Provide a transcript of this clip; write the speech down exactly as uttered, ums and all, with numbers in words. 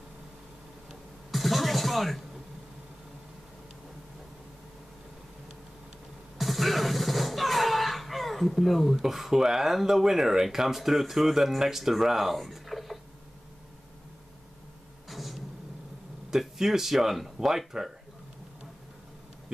Target spotted. No. Ooh, and the winner and comes through to the next round. Diffusion Viper.